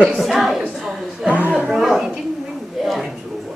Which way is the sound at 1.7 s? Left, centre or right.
Centre.